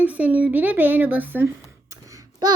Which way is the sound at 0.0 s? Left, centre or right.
Centre.